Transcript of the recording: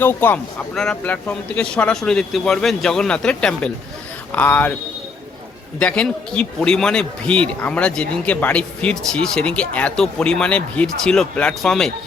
কম। আপনারা প্ল্যাটফর্ম থেকে সরাসরি দেখতে পারবেন জগন্নাথের টেম্পল। আর দেখেন কি পরিমাণে ভিড়। আমরা যেদিনকে বাড়ি ফিরছি সেদিনকে এত পরিমাণে ভিড় ছিল প্ল্যাটফর্মে।